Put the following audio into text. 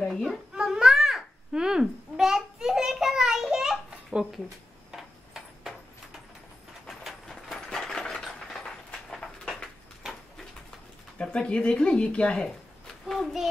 आइए। मम्मा बैटरी लेकर आई है। ओके। तब तक ये देख ले ये क्या है।